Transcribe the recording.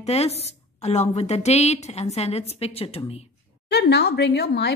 This along with the date and send its picture to me. Now bring your My